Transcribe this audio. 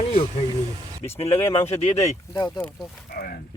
বিসমিল্লাহ করে মাংস দিয়ে দেই। দাও দাও দাও।